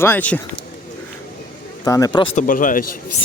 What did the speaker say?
Бажаючі, та не просто бажаючі. Всі.